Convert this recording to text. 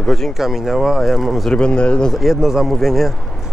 Godzinka minęła, a ja mam zrobione jedno zamówienie.